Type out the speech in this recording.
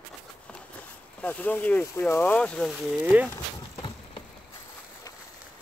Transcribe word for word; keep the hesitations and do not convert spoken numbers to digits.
자, 조종기가 있고요. 조종기.